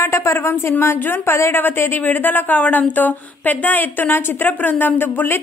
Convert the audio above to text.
పర్వం cinema June 17వ తేదీ విడుదల కావడంతో పెద్ద ఎత్తున చిత్ర బృందం బుల్లి.